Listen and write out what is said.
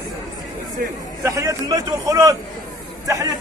تحية المجد والخلود، تحية.